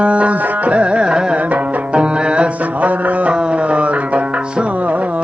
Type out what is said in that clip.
Dost ne sararsa.